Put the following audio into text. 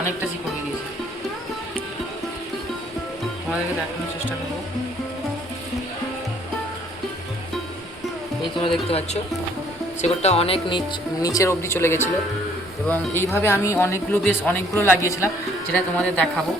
অনেকটা শিকড় বেরিয়েছে, তোমাদেরকে দেখানোর চেষ্টা করবো। এই তোমরা দেখতে পাচ্ছ শিকড়টা অনেক নিচের অবধি চলে গেছিলো। এবং এইভাবে আমি অনেকগুলো, বেশ অনেকগুলো লাগিয়েছিলাম, যেটা তোমাদের দেখাবো।